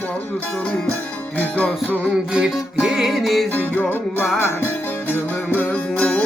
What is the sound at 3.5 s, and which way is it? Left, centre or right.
Music, left.